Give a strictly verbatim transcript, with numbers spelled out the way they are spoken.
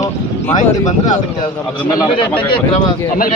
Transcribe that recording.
ಮಾಹಿತಿ ಬಂದ್ರೆ ಅದಕ್ಕೆ ಅದ್ರ ಮೇಲೆ ನಾನು ಕ್ರಮ ಕ್ರಮ.